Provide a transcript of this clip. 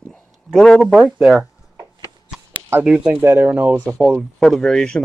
Good little break there. I do think that Aronow is a photo variation.